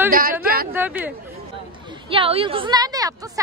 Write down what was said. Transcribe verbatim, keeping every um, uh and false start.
Derken. Canım, tabii. Ya o yıldızı nerede yaptın sen?